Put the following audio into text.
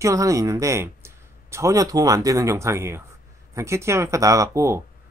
영상은 있는데 전혀 도움 안 되는 영상이에요. 그냥 캐티 아메리카 나와갖고.